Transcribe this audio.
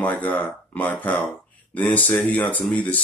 My God, my power. Then said he unto me, the